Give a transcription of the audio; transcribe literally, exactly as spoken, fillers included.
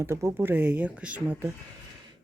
Bu buraya yakışmadı.